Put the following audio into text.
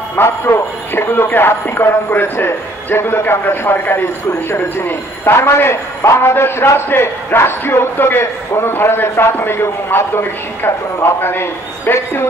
মাত্র সেগুলোকে আত্মীকরণ করেছে, যেগুলোকে আমরা সরকারি স্কুল হিসেবে চিনি। তার মানে বাংলাদেশ রাষ্ট্রে রাষ্ট্রীয় উদ্যোগে কোনো ধরনের প্রাথমিক এবং মাধ্যমিক শিক্ষার কোনো ভাবনা নেই। ব্যক্তি।